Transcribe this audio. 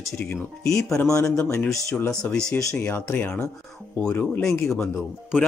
വച്ചിരിക്കുന്നു. ഈ പരമാനന്ദം അന്വേഷിച്ചുള്ള സവിശേഷ യാത്രയാണ് ഓരോ ലൈംഗിക ബന്ധവും.